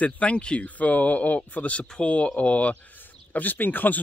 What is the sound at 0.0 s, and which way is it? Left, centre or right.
Speech, left.